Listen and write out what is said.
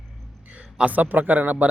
असा प्रकार आहे ना. बऱ्याच.